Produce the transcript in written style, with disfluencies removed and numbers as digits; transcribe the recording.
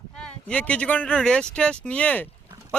গিয়ে কিছুক্ষণ একটু রেস্ট টেস্ট নিয়ে।